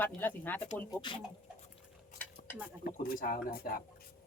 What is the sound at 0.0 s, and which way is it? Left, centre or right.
Speech, centre.